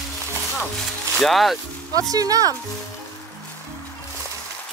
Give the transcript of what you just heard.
Ja. Wat is uw naam?